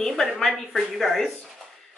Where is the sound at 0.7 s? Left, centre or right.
Centre.